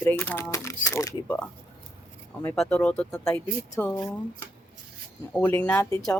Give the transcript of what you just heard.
Grahams. O, diba? O, may paturotot na tayo dito. Uling natin, tsaka.